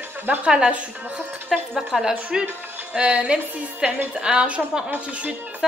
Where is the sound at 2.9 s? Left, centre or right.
Right.